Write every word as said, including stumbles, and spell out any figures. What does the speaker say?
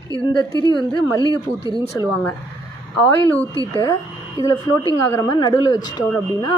இந்த திரி வந்து மல்லிகைப்பூ திரின்னு சொல்லுவாங்க. ஆயில் ஊற்றிட்டு இதில் ஃப்ளோட்டிங் ஆகிற மாதிரி நடுவில் வச்சுட்டோம் அப்படின்னா.